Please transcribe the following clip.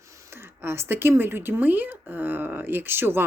З такими людьми, якщо вам